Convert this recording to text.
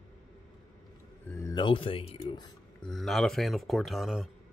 No thank you. Not a fan of Cortana.